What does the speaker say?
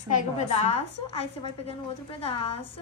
Pega um pedaço, aí você vai pegando outro pedaço.